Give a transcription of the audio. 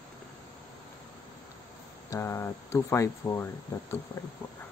254.254.